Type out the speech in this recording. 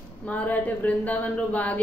मारे अटे वृंदावन रो बाग।